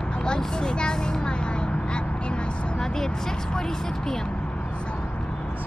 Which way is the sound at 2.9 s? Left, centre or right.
Centre.